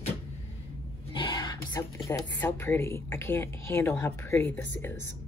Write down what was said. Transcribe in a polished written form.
That's so pretty. I can't handle how pretty this is.